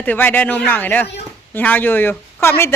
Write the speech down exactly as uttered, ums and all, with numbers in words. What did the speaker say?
ถือไว้เด้อนมน้องเด้อ มีเฮาอยู่อยู่ครอบมี